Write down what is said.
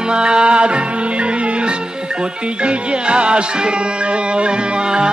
Να δεις που έχω τη γη για στρώμα.